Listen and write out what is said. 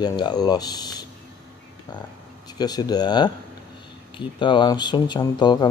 Dia nggak los. Nah, jika sudah, kita langsung cantolkan.